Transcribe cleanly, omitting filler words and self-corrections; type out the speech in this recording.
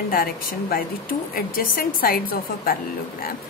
Direction by the two adjacent sides of a parallelogram.